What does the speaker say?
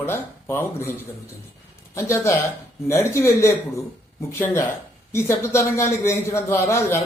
కూడా పాము గ్రహించగలుగుతుంది. అంచేత నడిచి వెళ్ళేప్పుడు ముఖ్యంగా ఈ శబ్ద తరంగాన్ని గ్రహించడం ద్వారా అది.